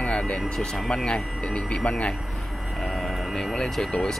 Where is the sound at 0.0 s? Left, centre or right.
Left.